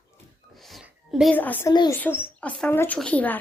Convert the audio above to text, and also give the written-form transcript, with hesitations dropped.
Biz aslında Yusuf Aslan'la çok iyi bir